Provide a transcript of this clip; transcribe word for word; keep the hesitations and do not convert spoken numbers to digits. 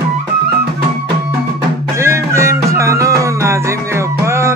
झिम झिम सानो नाझिम।